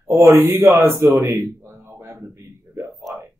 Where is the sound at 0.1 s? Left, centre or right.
Right.